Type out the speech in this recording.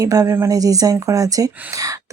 এইভাবে মানে ডিজাইন করা আছে।